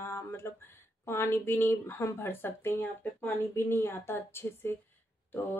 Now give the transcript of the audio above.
मतलब पानी भी नहीं हम भर सकते हैं, यहाँ पे पानी भी नहीं आता अच्छे से। तो।